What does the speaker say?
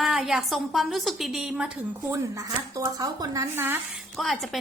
อยากส่งความรู้สึกดีๆมาถึงคุณนะคะ ตัวเขาคนนั้นนะ ก็อาจจะเป็น